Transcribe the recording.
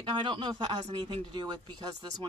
Now, I don't know if that has anything to do with because this one